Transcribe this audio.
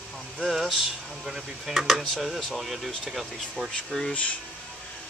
On this, I'm going to be painting the inside of this. All I got to do is take out these four screws.